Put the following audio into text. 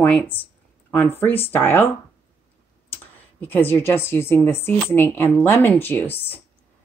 Points on Freestyle because you're just using the seasoning and lemon juice.